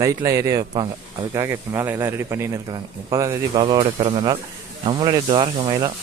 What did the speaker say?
லைட்லாம் ஏரியா வைப்பாங்க. அதுக்காக இப்போ மேலே எல்லாம் ரெடி பண்ணின்னு இருக்கிறாங்க. 30ஆம் தேதி பாபாவோட பிறந்த நாள். நம்மளுடைய துவாரகாமாயிலும்.